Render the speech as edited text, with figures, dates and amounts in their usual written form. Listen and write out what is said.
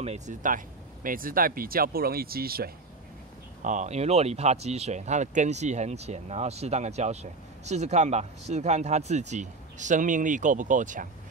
美植带，美植带比较不容易积水，因为酪梨怕积水，它的根系很浅，然后适当的浇水，试试看吧，试试看它自己生命力够不够强。